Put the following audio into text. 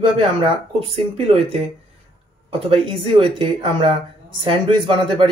কীভাবে আমরা খুব সিম্পল ওয়েতে অথবা ইজি ওয়েতে আমরা স্যান্ডউইচ বানাতে পারি।